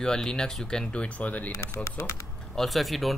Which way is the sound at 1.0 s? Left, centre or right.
Left.